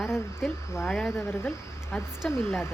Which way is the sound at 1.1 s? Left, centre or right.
Left.